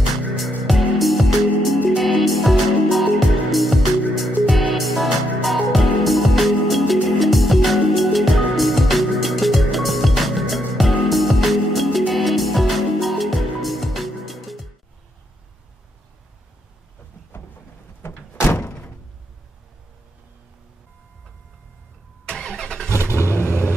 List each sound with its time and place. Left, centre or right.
0.4 s music: centre
18.0 s thunk: left
22.2 s vehicle: centre
23.1 s vehicle: left